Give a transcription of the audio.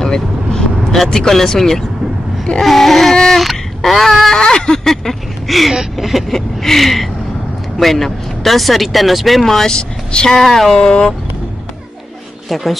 A ver, así con las uñas. Bueno, entonces ahorita nos vemos. Chao. Está con.